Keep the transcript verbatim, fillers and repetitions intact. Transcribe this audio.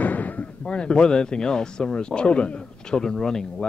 Morning. More than anything else, summer is children. Children running,